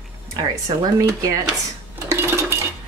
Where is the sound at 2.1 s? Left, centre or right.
Right.